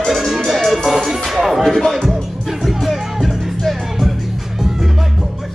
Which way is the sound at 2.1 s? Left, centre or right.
Centre.